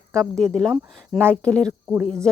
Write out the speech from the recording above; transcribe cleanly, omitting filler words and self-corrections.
Cup দিয়ে দিলাম নারকেলের কুড়ি।